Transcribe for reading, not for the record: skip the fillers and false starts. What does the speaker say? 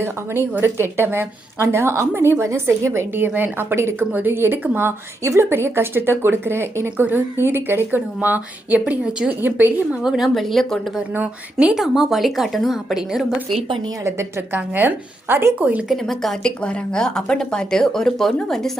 அவனே ஒரு கெட்டவன், அந்த அம்மனே வதம் செய்ய வேண்டியவன். அப்படி இருக்கும்போது எதுக்குமா இவ்வளோ பெரிய கஷ்டத்தை கொடுக்குற? எனக்கு ஒரு நீதி கிடைக்கணுமா? எப்படியாச்சும் என் பெரியம்மாவை நான் வெளியில கொண்டு வரணும், நீதாம்மா வழி காட்டணும் அப்படின்னு ரொம்ப ஃபீல் பண்ணி அழுதுட்டு இருக்காங்க. அதே கோயிலுக்கு நம்ம கார்த்திக் வராங்க. அப்படின்னு பார்த்து ஒரு பொண்ணு வந்து.